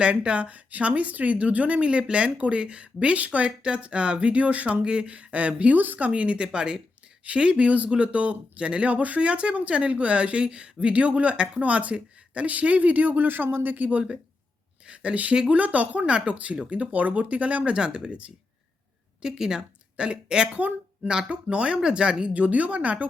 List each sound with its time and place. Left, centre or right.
0.0 s speech: right
3.6 s speech: right
5.7 s speech: right
6.1 s speech: right
7.6 s speech: right
12.5 s speech: right
14.8 s speech: right
15.5 s speech: right
16.0 s speech: right
16.9 s speech: right
17.7 s speech: right
19.2 s speech: right
20.0 s speech: right
22.3 s speech: right